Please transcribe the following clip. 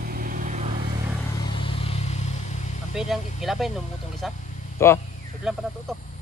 Ang pwede ang gilabay nung mutong isa. To ah. Sudlan pa na to.